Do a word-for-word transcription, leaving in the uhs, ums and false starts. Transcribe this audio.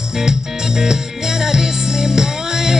Ненавистный мой.